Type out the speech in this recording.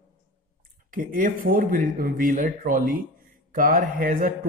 कि a four wheeler trolley car has a